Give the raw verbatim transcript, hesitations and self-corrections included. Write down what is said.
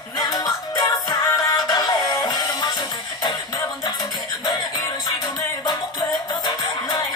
내 멋대로 살아갈래. 내가 맞춰 매번 약속해. 이런 식으로 매일 반복돼. 나의.